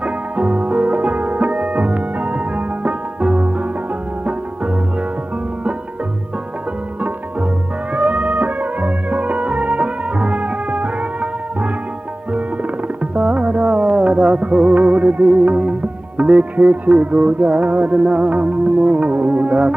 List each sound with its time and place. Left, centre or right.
0.0 s music: right
7.0 s music: right